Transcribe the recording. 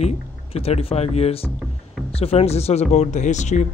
to 35 years. So friends, this was about the history.